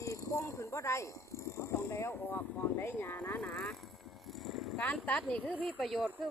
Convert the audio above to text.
โป่งขึ้นบ่ได้เราต้องได้เอาออกมองได้หญ้าหนาๆการตัดนี่คือมีประโยชน์คือ